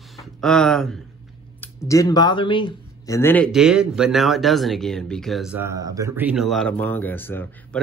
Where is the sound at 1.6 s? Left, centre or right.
Centre.